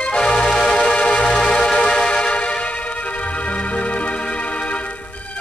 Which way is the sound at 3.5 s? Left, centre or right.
Left.